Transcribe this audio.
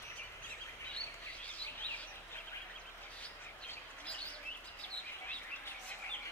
(no speech)